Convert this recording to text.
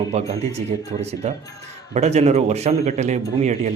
ಗಾಂಧೀಜಿಗೆ ತೋರಿಸಿದ್ದ. ಬಡ ಜನರು ವರ್ಷಾನುಗಟ್ಟಲೆ ಭೂಮಿಯಡಿಯಲ್ಲಿ.